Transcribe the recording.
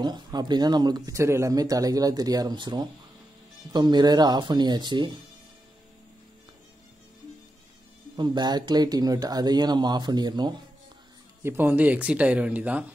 அப்படின்னா நம்மளுக்கு பிக்சர் எல்லாமே தலைகீழாக தெரிய ஆரம்பிச்சிடும். இப்போ மிரரை ஆஃப் பண்ணியாச்சு. இப்போ பேக்லைட் இன்வெர்ட் அதையும் நம்ம ஆஃப் பண்ணிடணும். இப்போ வந்து எக்ஸிட் ஆயிட வேண்டியதான்.